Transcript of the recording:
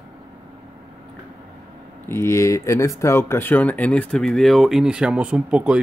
Y en esta ocasión, en este video, iniciamos un poco.